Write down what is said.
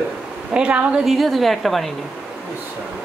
এটা আমাকে দিয়ে দিও, তুমি একটা বানিয়ে নিও।